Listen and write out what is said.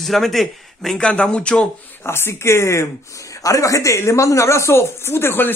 Sinceramente me encanta mucho. Así que arriba, gente, les mando un abrazo. Fute con el.